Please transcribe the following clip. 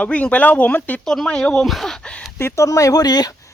วิ่งไปแล้วผมมันติดต้นไม้ครับผม ติดต้นไม้พอดี